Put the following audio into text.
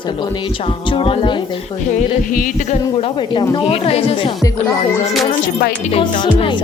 చాలా చూడండి, hair heat gun కూడా పెట్టాము. హీట్ ఎన్నో ట్రై చేసాం. గన్ పెడితే కూడా హోల్స్ లో నుంచి బయటికి వస్తున్నాయి.